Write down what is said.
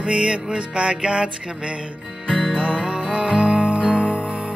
Me it was by God's command. Oh.